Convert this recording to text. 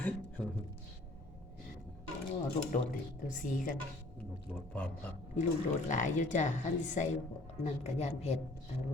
โอ้ลูกโดดเนี่ยดูสีกัน ลูกโดดพร้อมครับ มีลูกโดดหลายอยู่จ้ะคันสิใส่นั่นก็ย่านเผ็ดเอา